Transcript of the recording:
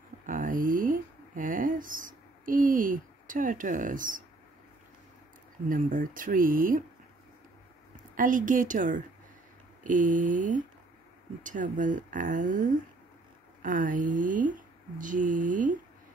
I S E, tortoise. Number 3, alligator. A double L I G.